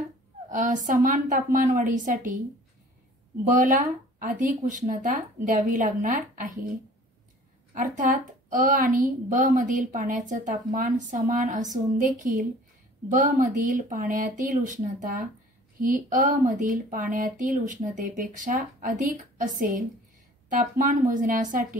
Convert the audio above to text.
समान तापमान वाढीसाठी ब ला अधिक उष्णता द्यावी लागणार आहे. अर्थात अ आणि ब मधील पाण्याचं तापमान समान असून देखील ब मधील पाण्यातील उष्णता ही अ मधील पाण्यातील उष्णतेपेक्षा अधिक असेल. तापमान मोजण्यासाठी.